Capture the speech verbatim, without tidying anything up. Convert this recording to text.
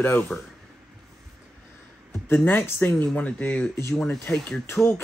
It over. The next thing you want to do is you want to take your tool